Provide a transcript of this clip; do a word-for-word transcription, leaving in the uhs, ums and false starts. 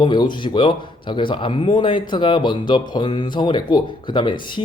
외워주시고요. 자, 그래서 암모나이트가 먼저 번성을 했고 그 다음에.